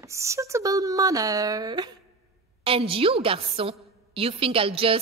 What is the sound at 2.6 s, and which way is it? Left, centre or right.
A woman's voice, centre.